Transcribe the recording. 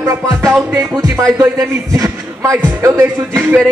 Pra passar o tempo de mais dois MC, mas eu deixo diferente.